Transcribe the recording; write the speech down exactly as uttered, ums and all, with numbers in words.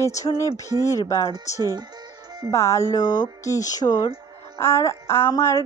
পেছনে ভিড় বাড়ছে, বালক, কিশোর আর আমার।